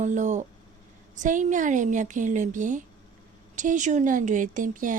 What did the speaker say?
လို့စိမ်းမြတဲ့မြက်ခင်းလွင်ပြင်ထင်းရှူးနံ့တွေတင်ပြန့်။